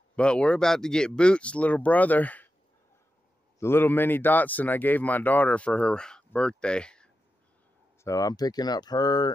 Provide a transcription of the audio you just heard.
But we're about to get Boots' little brother, the little mini Dotsun I gave my daughter for her birthday. So I'm picking up her.